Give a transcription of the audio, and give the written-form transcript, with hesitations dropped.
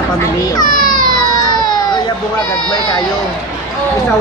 Family. Kaya bunga gagmay kaayo. Isa.